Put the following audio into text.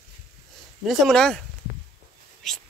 Bilisan mo na.